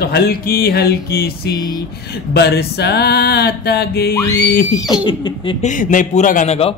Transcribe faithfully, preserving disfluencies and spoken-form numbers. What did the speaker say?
तो हल्की हल्की सी बरसात आ गई. नहीं, पूरा गाना गाओ.